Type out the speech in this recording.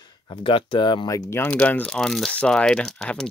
I've got my Young Guns on the side. I haven't